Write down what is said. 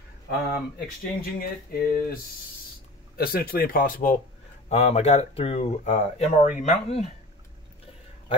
Exchanging it is essentially impossible. I got it through MRE Mountain. I